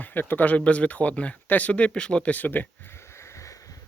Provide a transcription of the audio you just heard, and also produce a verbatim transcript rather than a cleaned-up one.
Як то кажуть, безвідходне. Те сюди пішло, те сюди.